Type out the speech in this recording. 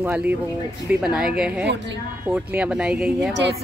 वाली वो भी बनाए गए हैं, पोटलियाँ बनाई गई हैं। बहुत।